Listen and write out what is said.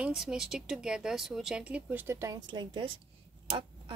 Tines may stick together, so gently push the tines like this up.